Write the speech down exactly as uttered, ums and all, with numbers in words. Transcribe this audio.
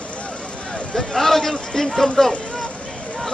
That arrogance didn't come down.